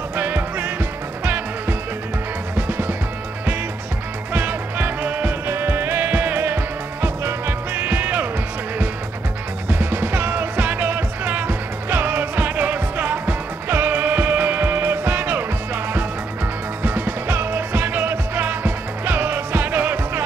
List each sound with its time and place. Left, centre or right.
0.1 s music: right
4.3 s music: right
5.5 s music: right
9.7 s music: right